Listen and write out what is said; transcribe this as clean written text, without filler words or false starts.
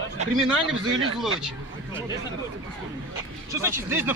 Кримінальний взагалі злочин. Що значить десь?